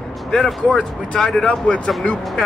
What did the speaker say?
Then, of course, we tied it up with some new